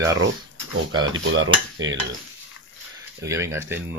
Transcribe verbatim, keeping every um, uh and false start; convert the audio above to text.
De arroz o cada tipo de arroz el, el que venga. Este en